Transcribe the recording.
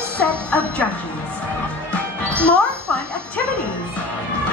Set of judges. More fun activities.